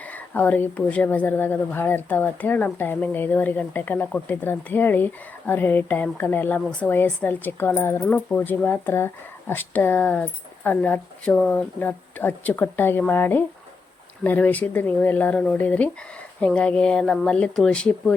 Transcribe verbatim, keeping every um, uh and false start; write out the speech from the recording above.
ಅವ್ರಿಗೆ ಪೂಜೆ ಬಜಾರ್ದಾಗ ಅದು ಭಾಳ ಇರ್ತಾವೆ ಅಂಥೇಳಿ ನಮ್ಮ ಟೈಮಿಂಗ್ ಐದೂವರೆ ಗಂಟೆಕನ ಕೊಟ್ಟಿದ್ರು ಅಂತ ಹೇಳಿ ಅವ್ರು ಹೇಳಿದ ಟೈಮ್ಕನ ಎಲ್ಲ ಮುಗಿಸಿ, ವಯಸ್ಸಿನಲ್ಲಿ ಚಿಕ್ಕವನಾದ್ರೂ ಪೂಜೆ ಮಾತ್ರ ಅಷ್ಟು ಅಚ್ಚು ಅಚ್ಚುಕಟ್ಟಾಗಿ ಮಾಡಿ ನೆರವೇರಿಸಿದ್ದು ನೀವು ಎಲ್ಲರೂ ನೋಡಿದ್ರಿ. ಹೀಗಾಗಿ ನಮ್ಮಲ್ಲಿ ತುಳಸಿ ಪೂಜೆ.